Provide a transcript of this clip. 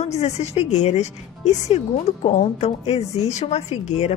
São 16 figueiras e, segundo contam, existe uma figueira